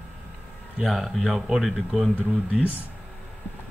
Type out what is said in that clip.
Yeah, we have already gone through this.